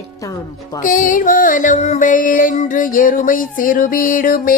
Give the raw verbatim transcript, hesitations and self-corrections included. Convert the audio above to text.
எட்டாம். கீழ்வானம் வெள்ளென்று எருமை சிறுவீடு.